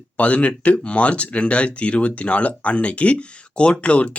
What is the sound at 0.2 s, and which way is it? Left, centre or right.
Speech, left.